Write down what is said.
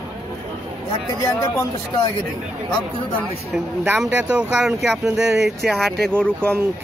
এক কেজি আনতে 50 টাকা কেজি, সব কিছু দাম বেশি। দামটা তো কারণ কি আপনাদের হচ্ছে হাটে গরু কম।